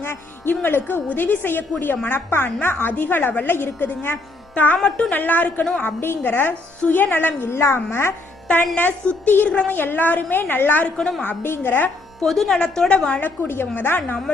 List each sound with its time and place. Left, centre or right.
0.0 s music: left
0.5 s a woman's voice: left
4.8 s a woman's voice: centre
5.1 s a woman's voice: left
8.7 s a woman's voice: left
9.7 s a woman's voice: left
11.2 s a woman's voice: left
12.2 s a woman's voice: centre
13.2 s a woman's voice: left